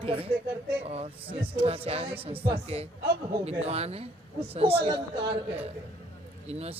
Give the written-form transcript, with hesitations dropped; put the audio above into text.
करते करते और संस्कृताचार्य, संस्कृत के विद्वान हैं। उसको अलंकार कहते हैं। यूनिवर्सिटी।